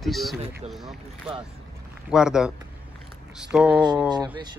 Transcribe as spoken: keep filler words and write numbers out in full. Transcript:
Dove metterlo, non ho più spazio. Guarda, sto... Se avessi.